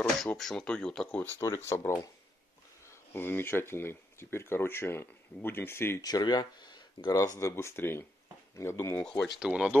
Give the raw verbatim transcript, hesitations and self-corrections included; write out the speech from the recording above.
Короче, в общем итоге вот такой вот столик собрал. Замечательный. Теперь, короче, будем сеять червя гораздо быстрее. Я думаю, хватит его надолго.